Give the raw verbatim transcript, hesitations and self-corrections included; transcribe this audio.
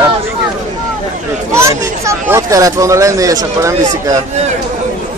Itt van. Ott kellett volna lenni, és akkor nem viszik el.